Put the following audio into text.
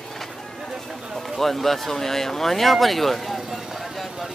Pakuan bakso mie ayam. Wah, ini apa nih jual?